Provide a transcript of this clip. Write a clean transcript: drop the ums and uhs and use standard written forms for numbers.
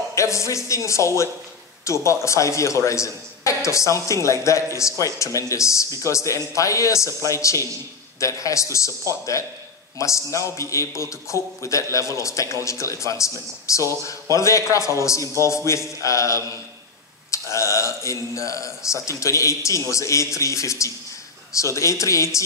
Everything forward to about a 5-year horizon. The impact of something like that is quite tremendous because the entire supply chain that has to support that must now be able to cope with that level of technological advancement. So one of the aircraft I was involved with in starting 2018 was the A350. So the A380